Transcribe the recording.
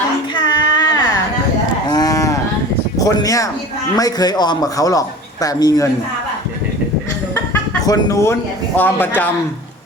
ค่ะ คนเนี้ยไม่เคยออมกับเขาหรอก แต่มีเงิน คนนู้นออมประจำ